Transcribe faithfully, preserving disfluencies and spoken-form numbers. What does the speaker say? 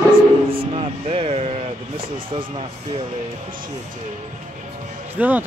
Husband's not there. The missus does not feel appreciated. She doesn't.